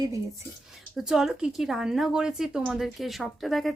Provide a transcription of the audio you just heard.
দিয়েছি। তো চলো কি কি রান্না করেছি তোমাদেরকে সবটা দেখা।